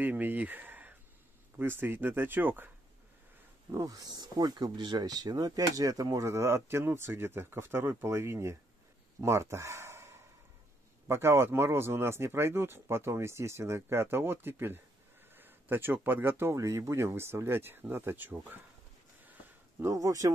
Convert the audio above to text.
Время их выставить на точок. Ну, сколько ближайшие. Но опять же, это может оттянуться где-то ко второй половине марта. Пока вот морозы у нас не пройдут, потом, естественно, какая-то оттепель. Точок подготовлю и будем выставлять на точок. Ну, в общем,